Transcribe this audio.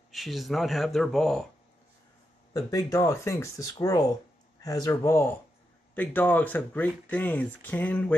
She does not have their ball. The big dog thinks the squirrel has her ball. Big dogs have great things. Can